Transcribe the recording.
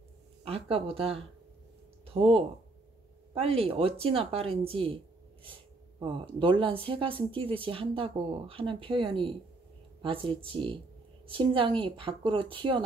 아까보다 더 빨리 어찌나 빠른지 놀란 새가슴 뛰듯이 한다고 하는 표현이 맞을지 심장이 밖으로 튀어나오는.